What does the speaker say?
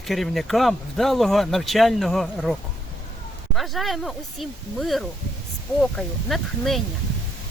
Керівникам вдалого навчального року. Бажаємо усім миру, спокою, натхнення.